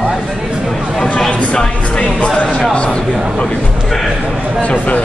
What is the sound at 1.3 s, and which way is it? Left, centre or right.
Speech, left.